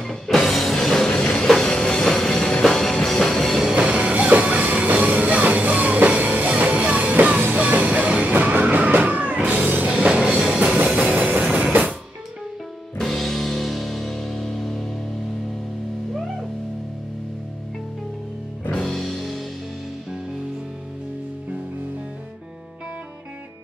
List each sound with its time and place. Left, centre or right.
0.0 s music: centre
3.7 s music: right
10.2 s music: centre
10.9 s a sound: centre
11.1 s music: right
11.5 s drum kit: right
12.9 s music: centre
18.8 s music: centre